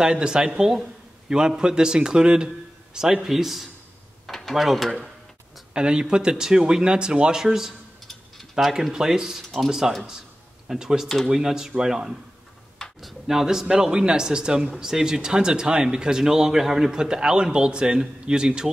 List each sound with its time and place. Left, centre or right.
0.0 s speech: centre
5.7 s speech: centre
8.1 s tick-tock: centre
8.9 s speech: centre